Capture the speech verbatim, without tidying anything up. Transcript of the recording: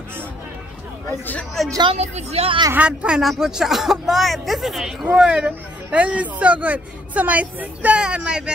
John, if it's here, I had pineapple chop, but this is good. This is so good. So my sister and my best.